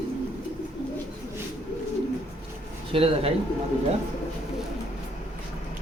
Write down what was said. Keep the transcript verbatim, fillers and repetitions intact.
ছেড়ে দেখাই মাদিটা।